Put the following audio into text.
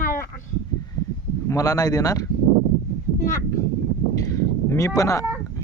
मला नाही देणार? मी पण.